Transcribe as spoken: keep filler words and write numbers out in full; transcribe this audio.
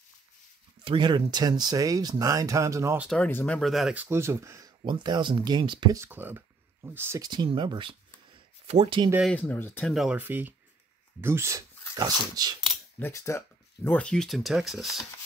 three hundred ten saves, nine times an All-Star, and he's a member of that exclusive one thousand Games Pitched Club. Only sixteen members. fourteen days, and there was a ten dollar fee. Goose Gossage. Next up, North Houston, Texas.